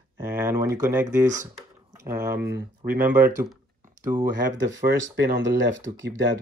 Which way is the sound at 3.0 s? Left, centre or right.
Centre.